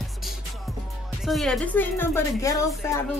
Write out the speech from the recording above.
So yeah, this ain't nothing but a ghetto fabulous.